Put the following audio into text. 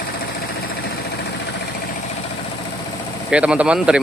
Oke teman-teman, terima